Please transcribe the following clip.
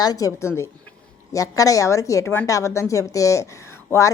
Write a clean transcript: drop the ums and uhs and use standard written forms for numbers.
చెబుతుంది. ఎక్కడ ఎవరికి ఎటువంటి అబద్ధం చెబితే వారు.